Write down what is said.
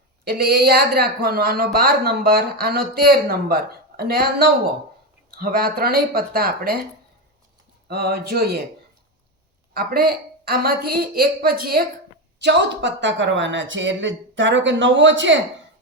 એટલે એ યાદ રાખવાનું, આનો 12 નંબર, આનો 13 નંબર અને આ નવવો. હવે આ ત્રણેય પત્તા આપણે જોઈએ. આપણે આમાંથી એક પછી એક 14 પત્તા કરવાના છે. એટલે ધારો કે નવો છે.